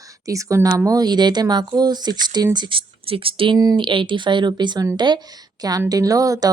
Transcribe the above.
తీసుకున్నాము. ఇదైతే మాకు 1685 రూపీస్ ఉంటే క్యాంటీన్లో.